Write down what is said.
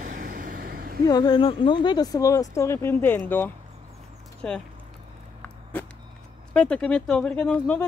Io non vedo se lo sto riprendendo. Cioè, aspetta che metto, perché non vedo.